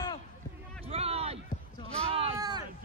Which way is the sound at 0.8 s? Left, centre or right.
Right.